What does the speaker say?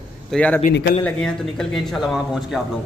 तो यार अभी निकलने लगे हैं, तो निकल के इंशाल्लाह वहाँ पहुँच के आप लोगों।